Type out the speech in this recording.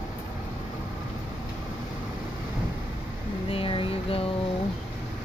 There you go.